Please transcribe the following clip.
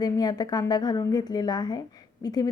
मी आता कांदा घालून घेतलेला आहे. इथे मी.